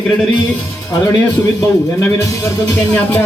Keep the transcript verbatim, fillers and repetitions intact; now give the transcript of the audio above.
Secretary आदरणीय सुमित भाऊ यांना विनंती करतो की त्यांनी आपल्या.